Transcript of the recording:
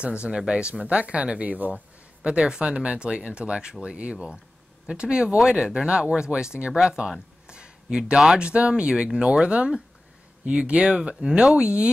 In their basement, that kind of evil, but they're fundamentally intellectually evil. They're to be avoided. They're not worth wasting your breath on. You dodge them, you ignore them, you give no